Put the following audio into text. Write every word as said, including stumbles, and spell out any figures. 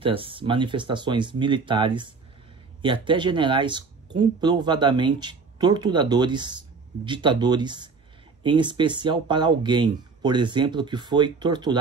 Manifestações militares e até generais comprovadamente torturadores, ditadores, em especial para alguém, por exemplo, que foi torturado.